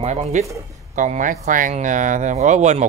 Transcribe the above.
Máy bắn vít, con máy khoan, quên, một.